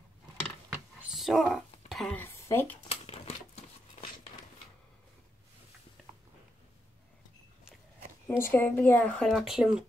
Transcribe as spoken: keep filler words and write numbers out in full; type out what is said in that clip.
Så, perfekt. Nu ska vi bygga själva klumpen.